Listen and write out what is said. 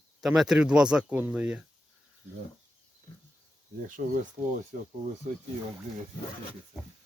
Та метрів 2 законно є. Да. Якщо весло ось по висоті, от дивись, скільки це.